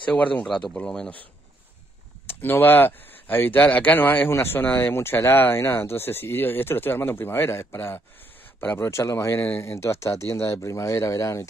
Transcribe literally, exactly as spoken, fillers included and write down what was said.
Se guarde un rato por lo menos. No va a evitar, acá no es una zona de mucha helada ni nada, entonces y esto lo estoy armando en primavera, es para, para aprovecharlo más bien en, en toda esta tienda de primavera, verano y